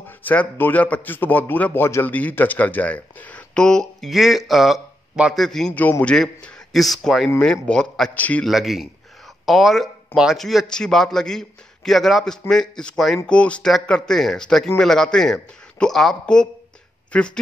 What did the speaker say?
शायद 2025 तो बहुत दूर है, बहुत जल्दी ही टच कर जाए। तो ये बातें थीं जो मुझे इस कॉइन में बहुत अच्छी लगी। और पांचवी अच्छी बात लगी कि अगर आप इसमें इस कॉइन को स्टैक करते हैं, स्टैकिंग में लगाते हैं, तो आपको 50।